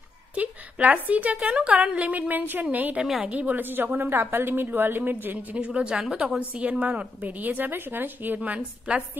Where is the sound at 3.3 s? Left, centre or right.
Right.